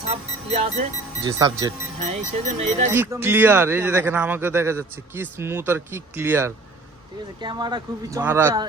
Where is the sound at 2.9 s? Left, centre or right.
Centre.